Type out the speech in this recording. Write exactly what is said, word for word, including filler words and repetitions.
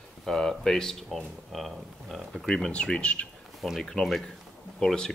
Uh, based on uh, uh, agreements reached on economic policy.